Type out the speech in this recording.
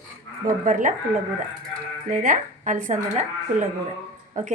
బొబ్బర్ల పుల్లగూర లేదా అలసందల పుల్లగూర. ఓకే.